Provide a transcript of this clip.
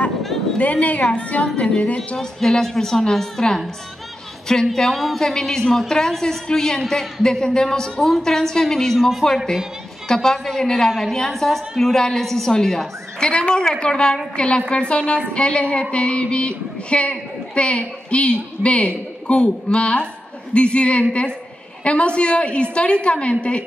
Denegación de derechos de las personas trans. Frente a un feminismo trans excluyente, defendemos un transfeminismo fuerte, capaz de generar alianzas plurales y sólidas. Queremos recordar que las personas LGTBIQ+ disidentes hemos sido históricamente